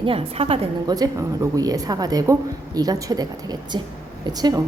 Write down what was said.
되냐? 4가 되는 거지. 로그 2에 4가 되고 2가 최대가 되겠지. 그치?